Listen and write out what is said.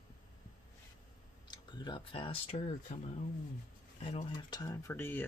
Boot up faster, come on. I don't have time for this.